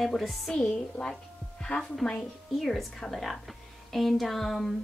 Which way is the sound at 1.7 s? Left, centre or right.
Left.